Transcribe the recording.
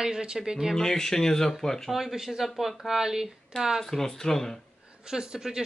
Że ciebie nie ma. Niech się nie zapłacze. Oj, by się zapłakali. Tak. W którą stronę? Wszyscy przecież.